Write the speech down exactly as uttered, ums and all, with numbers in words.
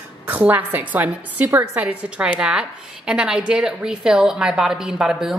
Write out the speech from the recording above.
Classic. So I'm super excited to try that. And then I did refill my Bada Bean Bada Boom.